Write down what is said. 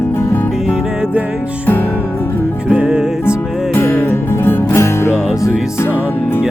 Yine de şükretmeye razıysan.